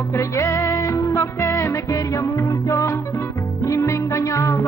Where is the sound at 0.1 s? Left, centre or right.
Left.